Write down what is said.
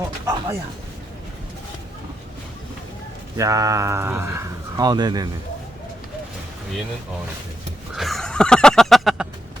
아야. 야. 들어오세요, 들어오세요. 아, 네네네. 얘는 이렇게.